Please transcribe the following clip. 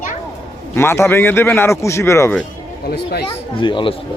মাথা ভেঙে দেবেন, আরো কুশি বেরোবে। জি, অলস।